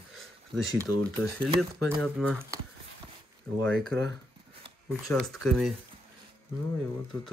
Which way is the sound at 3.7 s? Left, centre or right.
Right.